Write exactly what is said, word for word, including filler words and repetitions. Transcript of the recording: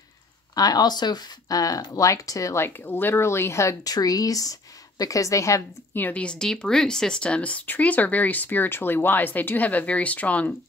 I also uh, like to like literally hug trees because they have, you know, these deep root systems. Trees are very spiritually wise. They do have a very strong